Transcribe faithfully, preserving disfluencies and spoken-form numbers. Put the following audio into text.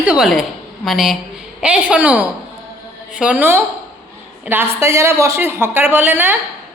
তো বলে, মানে এই শোনো শোনো, রাস্তায় যারা বসে হকার বলে না?